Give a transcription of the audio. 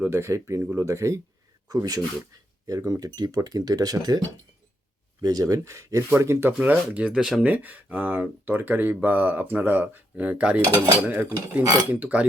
দেখাই, প্রিন্টগুলো দেখাই, খুবই সুন্দর। এরকম একটা টিপট কিন্তু এটার সাথে পেয়ে যাবেন। এরপরে কিন্তু আপনারা গেস্টদের সামনে তরকারি বা আপনারা কারি বলেন, এরকম তিনটা কিন্তু কারি।